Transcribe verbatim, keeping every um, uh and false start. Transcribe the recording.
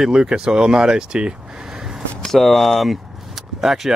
Lucas Oil, not iced tea. So, um, actually,